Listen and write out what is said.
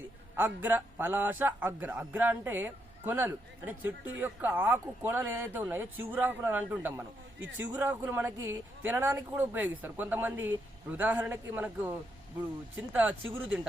అగ్ర పలాశ అగ్ర, అగ్ర అంటే కొనలు, అంటే చెట్టు యొక్క ఆకు కొనలు ఏదైతే ఉన్నాయో చిగురాకులు అని అంటుంటాం మనం. ఈ చిగురాకులు మనకి తినడానికి కూడా ఉపయోగిస్తారు కొంతమంది. ఉదాహరణకి మనకు ఇప్పుడు చింత చిగురు తింటాం.